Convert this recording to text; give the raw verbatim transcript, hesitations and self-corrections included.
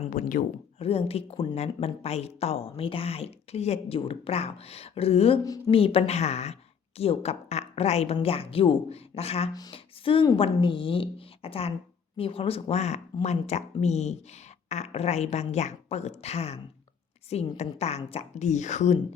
งวลอยู่ เรื่องที่คุณนั้นมันไปต่อไม่ได้ เครียดอยู่หรือเปล่า หรือมีปัญหาเกี่ยวกับอะไรบางอย่างอยู่นะคะ ซึ่งวันนี้อาจารย์มีความรู้สึกว่ามันจะมีอะไรบางอย่างเปิดทาง สิ่งต่างๆจะดีขึ้น